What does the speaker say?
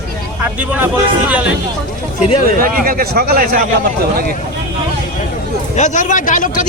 আর দিব না বলে সিরিয়ালে। সিরিয়ালে নাকি কালকে সকালে এসে হামলা মারতে হবে নাকি? এ জহির ভাই, ডায়লগটা।